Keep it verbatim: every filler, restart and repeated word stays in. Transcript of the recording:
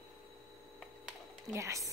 Yes.